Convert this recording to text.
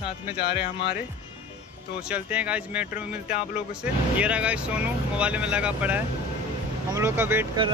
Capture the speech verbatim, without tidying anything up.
साथ में जा रहे हैं हमारे। तो चलते हैं गाइस मेट्रो में, मिलते हैं आप लोगों से। ये रहा गाइस सोनू, मोबाइल में लगा पड़ा है, हम लोग का वेट कर रहा।